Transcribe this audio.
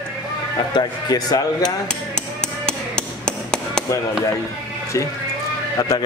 Hasta que salga, bueno, ya ahí, ¿sí? Hasta que